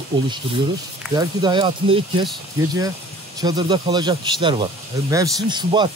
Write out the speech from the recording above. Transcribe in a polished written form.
oluşturuyoruz. Belki de hayatında ilk kez gece çadırda kalacak kişiler var. Mevsim Şubat.